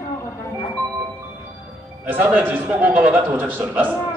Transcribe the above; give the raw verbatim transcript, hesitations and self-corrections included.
サンライズ出雲号側が到着しております。